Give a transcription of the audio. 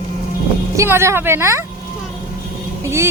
কি মজা হবে না? কি?